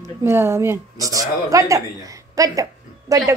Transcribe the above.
Mira, Damián. No te vayas a dormir, mi niña. Gato, gato.